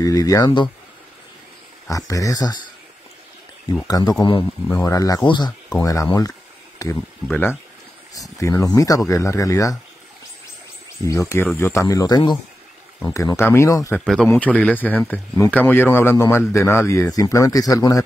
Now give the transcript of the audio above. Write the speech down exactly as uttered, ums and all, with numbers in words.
Lidiando asperezas y buscando cómo mejorar la cosa con el amor que, ¿verdad?, tienen los mitas, porque es la realidad. Y yo quiero, yo también lo tengo. Aunque no camino, respeto mucho la iglesia, gente. Nunca me oyeron hablando mal de nadie. Simplemente hice algunas